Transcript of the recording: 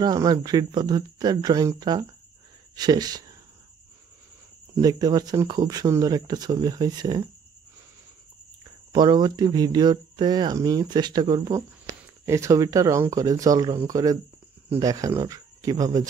আমার গ্রিড পদ্ধতিতে ড্রয়িংটা শেষ। দেখতে পাচ্ছেন খুব সুন্দর একটা ছবি হয়েছে। পরবর্তী ভিডিওতে আমি চেষ্টা করব এই ছবিটা রং করে, জল রং করে দেখানোর, কিভাবে।